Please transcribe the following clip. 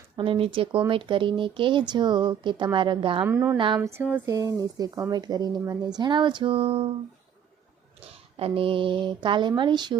અને નીચે કોમેન્ટ કરીને કહેજો કે તમારા ગામનું નામ શું છે, નીચે કોમેન્ટ કરીને મને જણાવજો. અને કાલે મળીશું.